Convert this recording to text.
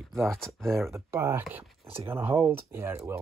That there at the back. Is it going to hold? Yeah, it will.